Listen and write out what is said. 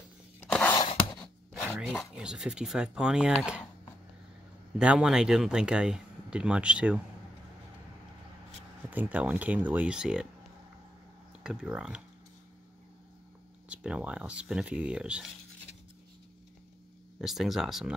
Alright, here's a 55 Pontiac. That one I didn't think I did much to. I think that one came the way you see it. Could be wrong. It's been a while. It's been a few years. This thing's awesome, though.